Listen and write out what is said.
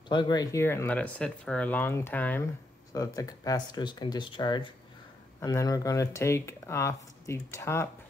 Plug right here and let it sit for a long time so that the capacitors can discharge. And then we're going to take off the top.